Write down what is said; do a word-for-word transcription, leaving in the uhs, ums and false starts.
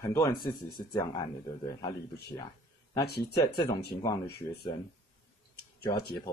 很多人四指是这样按的，对不对？他立不起来。那其实这这种情况的学生就要解剖。